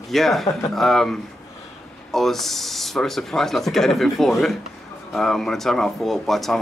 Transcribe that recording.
Yeah, I was very surprised not to get anything for it. When I turned around, I thought by the time